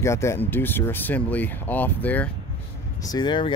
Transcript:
Got that inducer assembly off there. See there, we